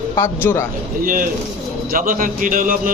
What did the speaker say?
5 জোড়া। এই যে জাবরা খাকি, এটা হলো আপনার।